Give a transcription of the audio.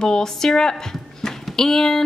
Syrup, and